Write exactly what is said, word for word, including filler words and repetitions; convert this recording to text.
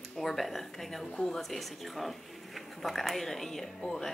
Oorbellen. Kijk nou hoe cool dat is, dat je gewoon gebakken eieren in je oren.